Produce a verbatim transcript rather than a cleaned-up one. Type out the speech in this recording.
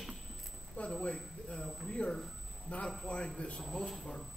By the way, uh, we are not applying this in most of our